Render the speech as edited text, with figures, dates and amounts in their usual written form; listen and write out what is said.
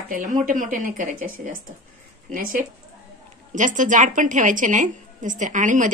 आपल्याला मोठे मोठे नाही करायचे असे जास्त, आणि असे जास्त जाड पण ठेवायचे नाही जास्त. आणि मध्ये.